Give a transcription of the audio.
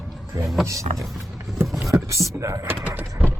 Güvenlik şimdi. Hadi bismillahirrahmanirrahim.